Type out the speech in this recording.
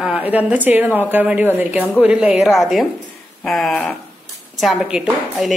ഇതെന്താ ചെയ്യണം നോക്കാൻ വേണ്ടി വന്നിരിക്കുക. നമുക്ക് ഒരു ലെയർ ആദ്യം ചാമ്പക്കിട്ടു, അതിലേക്ക്.